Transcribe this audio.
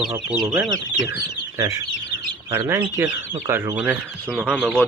Друга половина таких теж гарненьких. Ну, кажу, вони з ногами воду.